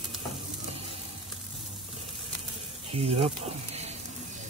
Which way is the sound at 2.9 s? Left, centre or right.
Centre.